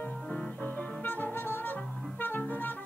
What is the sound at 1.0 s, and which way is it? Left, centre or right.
Music, left.